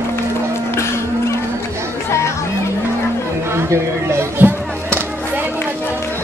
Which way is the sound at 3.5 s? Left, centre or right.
Right.